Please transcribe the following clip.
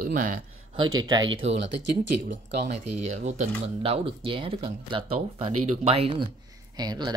Mà hơi trầy trầy thì thường là tới 9 triệu luôn. Con này thì vô tình mình đấu được giá rất là tốt và đi được bay đó người, hàng rất là.